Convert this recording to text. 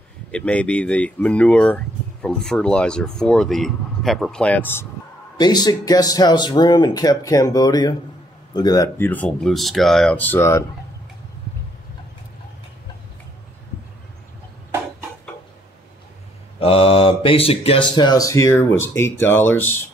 It may be the manure from the fertilizer for the pepper plants. Basic guest house room in Kep, Cambodia. Look at that beautiful blue sky outside. Basic guest house here was $8.